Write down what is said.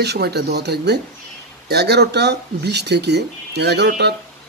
সময়টা দেওয়া থাকবে 11টা 20 থেকে 11টা।